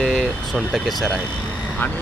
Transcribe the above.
Sontakke sir आहेत. आणि.